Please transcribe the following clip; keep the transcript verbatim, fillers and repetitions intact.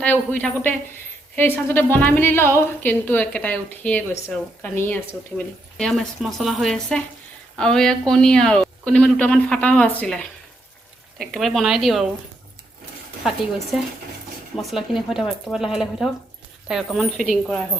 তাই শুই থাকোঁতে সেই চান্সতে বনাই মেলি লওঁ, কিন্তু একেটাই উঠিয়ে গৈছে আৰু কানিয়ে আছে উঠি মেলি। এয়া মছলা হৈ আছে আৰু এয়া কণী, আৰু কণী মই দুটামান ফাটাও আছিলে, একেবাৰে বনাই দিওঁ আৰু ফাটি গৈছে। মছলাখিনি হৈ থাকক, একেবাৰে লাহে লাহে হৈ থাকক। তাইক অকণমান ফিডিং কৰাই আহোঁ।